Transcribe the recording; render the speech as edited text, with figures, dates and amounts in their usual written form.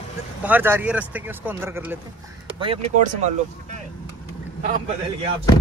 बाहर जा रही है रास्ते के, उसको अंदर कर लेते हैं। भाई अपनी कोट संभाल लो। काम बदल गया आप।